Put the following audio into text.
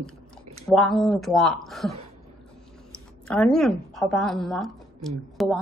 왕좌. 아니, 봐봐, 엄마. 응.